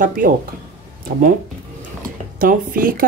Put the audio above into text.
Tapioca, tá bom? Então, fica.